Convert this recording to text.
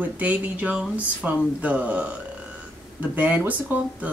With Davy Jones from the band, what's it called?